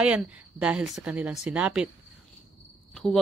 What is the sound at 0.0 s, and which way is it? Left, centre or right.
Speech, centre.